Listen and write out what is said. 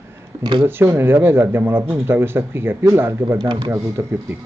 In dotazione della Vela abbiamo la punta questa qui che è più larga, poi abbiamo anche una punta più piccola.